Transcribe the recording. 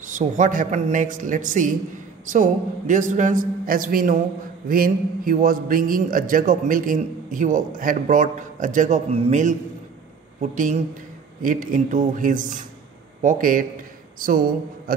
So what happened next? Let's see. So dear students, as we know, when he was bringing a jug of milk in, he had brought a jug of milk, putting it into his pocket. So